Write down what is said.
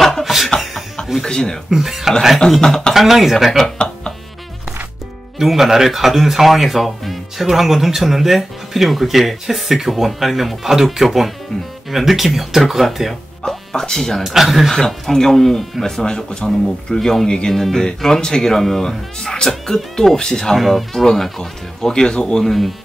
꿈이 크시네요. 아니, 상상이잖아요. 누군가 나를 가둔 상황에서 책을 한 권 훔쳤는데 하필이면 그게 체스 교본 아니면 뭐 바둑 교본 이면 느낌이 어떨 것 같아요? 빡치지 않을까. 성경 말씀하셨고 저는 뭐 불경 얘기했는데 그런 책이라면 진짜 끝도 없이 자아가 불어날 것 같아요. 거기에서 오는